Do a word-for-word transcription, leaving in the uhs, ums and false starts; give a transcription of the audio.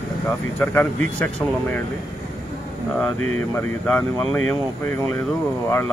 Copy ఇచ్చారు. కానీ week సెక్షన్లు ఉన్నాయండి. అది మరి దానివల్ల ఏం ఉపయోగం లేదు. వాళ్ళ.